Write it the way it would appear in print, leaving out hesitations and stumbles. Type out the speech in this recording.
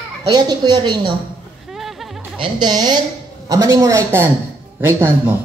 O yati Kuya Reyno. And then, amanin mo right hand. Right hand mo.